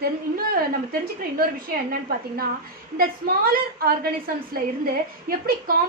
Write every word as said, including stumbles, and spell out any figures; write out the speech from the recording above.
இன்னும் நம்ம தெரிஞ்சுக்கிற இன்னொரு விஷயம் என்னன்னு பார்த்தீங்கன்னா, இந்த ஸ்மாலர் ஆர்கானிசம்ஸ்ல இருந்து எப்படி.